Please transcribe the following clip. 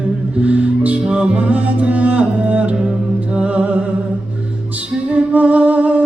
저마다 아름답지만.